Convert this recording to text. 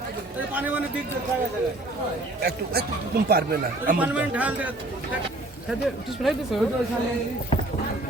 পানি মানে দিক। একটু একটু তুমি পারবে না। পানি মানে ঢাল।